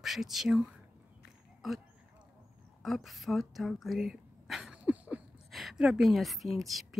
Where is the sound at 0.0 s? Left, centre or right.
Centre.